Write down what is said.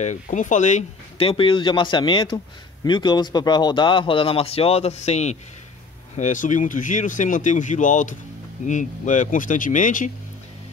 Como falei, tem um período de amaciamento, 1000 km para rodar na maciota, sem subir muito giro, sem manter um giro alto constantemente.